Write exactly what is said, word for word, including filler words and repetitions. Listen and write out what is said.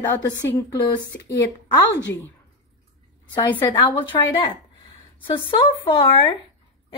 Otocinclus eat algae. So I said, I will try that. So, so far,